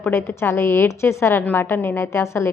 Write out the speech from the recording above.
అప్పుడైతే చాలా ఏడ్చేశారనమాట. నేనైతే అసలు.